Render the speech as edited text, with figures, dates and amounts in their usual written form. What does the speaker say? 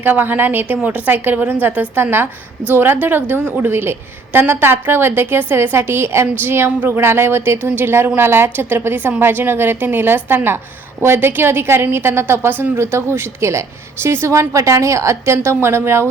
एका वाहनाने ते मोटरसायकलवरून जात असताना जोरात धडक देऊन उडविले. त्यांना तात्काळ वैद्यकीय सेवेसाठी MGM रुग्णालय व तेथून जिल्हा रुग्णालयात छत्रपती संभाजीनगर येथे नेलं असताना वैद्यकीय अधिकाऱ्यांनी त्यांना तपासून मृत घोषित केलंय. श्री सुभान पठाण हे अत्यंत मनमिळाऊ.